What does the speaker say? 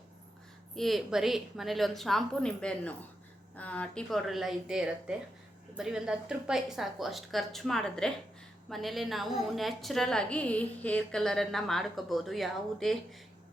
ಈ ಬರೀ ಮನೇಲಿ ಒಂದು ಶಾಂಪು, ನಿಂಬೆಹಣ್ಣು, ಟೀ ಪೌಡ್ರೆಲ್ಲ ಇದ್ದೇ ಇರುತ್ತೆ. ಬರೀ ಒಂದು 10 ರೂಪಾಯಿ ಸಾಕು. ಅಷ್ಟು ಖರ್ಚು ಮಾಡಿದ್ರೆ ಮನೇಲಿ ನಾವು ನ್ಯಾಚುರಲ್ ಆಗಿ ಹೇರ್ ಕಲರನ್ನು ಮಾಡ್ಕೋಬೋದು. ಯಾವುದೇ.